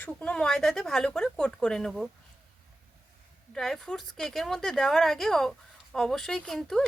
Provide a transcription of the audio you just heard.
শুকনো ময়দাতে ভালো করে কোট করে নেব। ড্রাই ফ্রুটস কেকের মধ্যে দেওয়ার আগে অবশ্যই কিন্তু